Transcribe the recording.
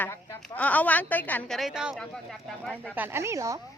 เอาวางตวยกั๋นก็ได้เจ้า วางตวยกั๋น อันนี้เหรอ